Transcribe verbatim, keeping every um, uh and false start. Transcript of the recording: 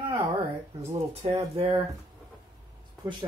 Ah, all right. There's a little tab there. Let's push